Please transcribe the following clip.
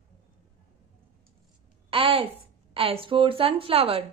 S. S for sunflower.